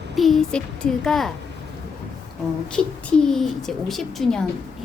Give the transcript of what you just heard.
피 세트가 키티 이제 50주년.